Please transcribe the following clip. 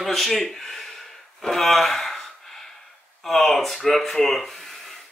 Machine. Oh, it's dreadful.